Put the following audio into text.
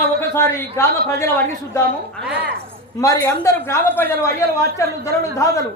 ఒకసారి గ్రామ ప్రజలు అడిగి చూద్దాము. మరి అందరూ గ్రామ ప్రజలు, అయ్యలు, ఆచార్యులు, దొరలు, దాదలు.